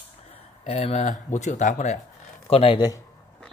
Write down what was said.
Em 4 triệu 8 con này ạ. Con này đây.